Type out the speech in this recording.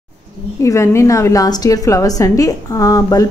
ఇవన్నీ నావి last year flowers అండి. ఆ బల్బ్.